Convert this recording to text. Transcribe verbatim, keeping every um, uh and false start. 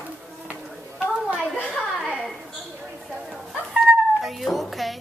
Oh my god! Are you okay?